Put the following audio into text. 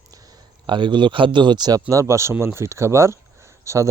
আর এগুলোর খাদ্য হচ্ছে আপনার ভাসমান ফিড খাবার, সাদা।